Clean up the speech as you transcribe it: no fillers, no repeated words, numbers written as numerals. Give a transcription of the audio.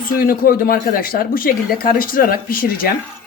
Suyunu koydum arkadaşlar. Bu şekilde karıştırarak pişireceğim.